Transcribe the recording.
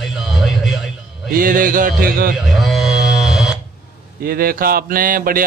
ये देखा, ठीक है, ये देखा आपने, बढ़िया।